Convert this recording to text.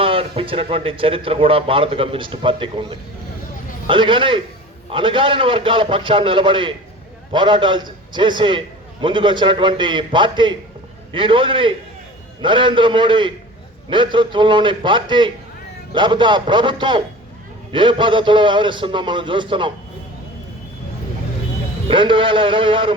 అర్పించినటువంటి చరిత్ర కూడా భారత కమ్యూనిస్టు పార్టీకి ఉంది. అందుకని అణగారిన వర్గాల పక్షాన్ని నిలబడి పోరాటాలు చేసి ముందుకు వచ్చినటువంటి పార్టీ ఈ రోజుని నరేంద్ర మోడీ నేతృత్వంలోని పార్టీ లేకపోతే ఆ ప్రభుత్వం ఏ పద్ధతిలో వ్యవహరిస్తుందో మనం చూస్తున్నాం. 2026.